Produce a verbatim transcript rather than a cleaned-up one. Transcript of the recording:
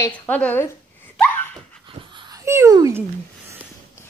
Hold on.